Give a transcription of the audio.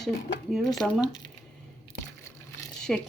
Ama şeker.